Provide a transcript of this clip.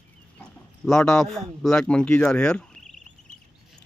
Lot of black monkeys are here.